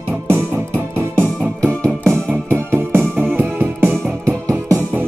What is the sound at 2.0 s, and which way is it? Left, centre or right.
Music, right.